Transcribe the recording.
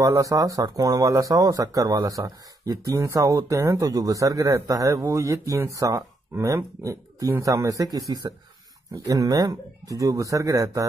वाला सा, षटकोण वाला सा और शक्कर वाला सा, ये तीन सा होते हैं। तो जो विसर्ग रहता है वो ये तीन सा में से किसी इनमें जो विसर्ग रहता है।